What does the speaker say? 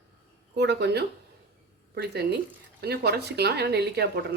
கூட கொஞ்சம் புளி தண்ணி கொஞ்சம் குறைச்சிக்கலாம், ஏன்னா நெல்லிக்காய் போடுறதுனால.